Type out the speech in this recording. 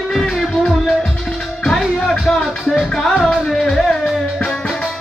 বলে খাইয়া কাছে কারে।